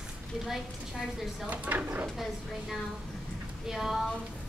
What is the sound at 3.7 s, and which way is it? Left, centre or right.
Speech, centre.